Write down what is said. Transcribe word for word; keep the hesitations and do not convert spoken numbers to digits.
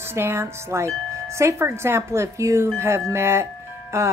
Stance, like, say for example, if you have met